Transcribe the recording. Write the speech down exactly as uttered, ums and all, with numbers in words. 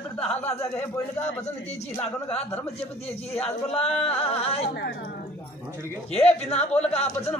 राजा गए बोल का वचन दीजी लागन का धर्म जप दीजी आज बोला ये बिना बोल का वचन।